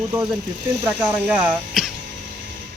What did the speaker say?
2015 ప్రకారంగా.